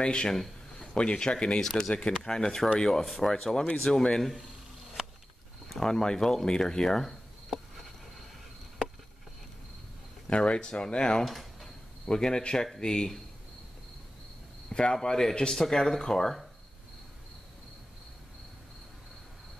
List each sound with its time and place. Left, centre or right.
0.0 s speech: centre
3.8 s speech: centre
5.7 s speech: centre
10.3 s speech: centre
11.2 s a sound: centre
12.1 s speech: centre
14.7 s speech: centre